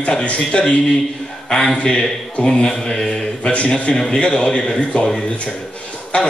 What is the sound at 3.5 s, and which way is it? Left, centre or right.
Speech, left.